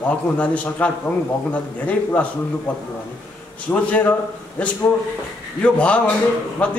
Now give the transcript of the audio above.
भएको हुनाले, सरकार प्रमुख भएको हुनाले धेरै कुरा सोच्नु पर्थ्यो भने सोचेर यसको यो भयो भने कति।